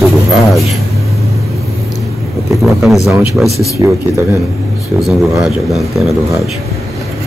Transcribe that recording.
Do rádio. Vou ter que localizar onde vai esses fios aqui, tá vendo? Os fiozinhos do rádio, da antena do rádio.